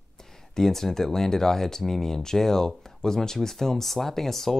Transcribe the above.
The incident that landed Ahed Tamimi in jail was when she was filmed slapping a soldier.